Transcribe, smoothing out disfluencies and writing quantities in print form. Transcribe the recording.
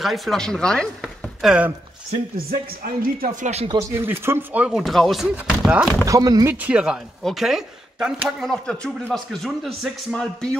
Drei Flaschen rein. Sind 6 1 Liter Flaschen, kosten irgendwie 5 Euro draußen. Ja, kommen mit hier rein, okay? Dann packen wir noch dazu ein bisschen was Gesundes, 6 mal Bio.